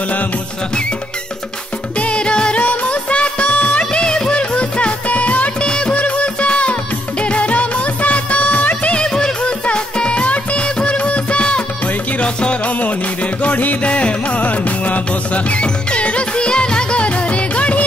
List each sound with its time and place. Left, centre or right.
2.0 s music: left
2.6 s music: left
9.0 s music: centre